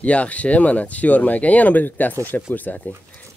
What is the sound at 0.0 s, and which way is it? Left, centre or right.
Speech, centre.